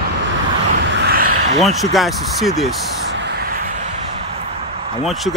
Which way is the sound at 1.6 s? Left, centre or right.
Centre.